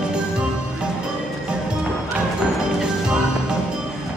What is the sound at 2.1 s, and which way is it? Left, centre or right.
Music, centre.